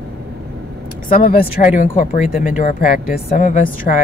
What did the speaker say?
Some of us try to incorporate them into our practice. Some of us try